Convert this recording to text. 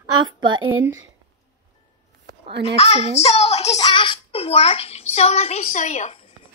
Off button on accident. So this actually works. So let me show you.